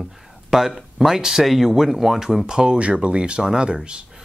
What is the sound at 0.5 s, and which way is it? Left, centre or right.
Speech, centre.